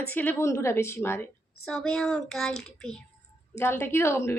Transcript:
ছেলে বন্ধুরা বেশি মারে? সবাই আমার গাল টিপে। গালটা কীরকম?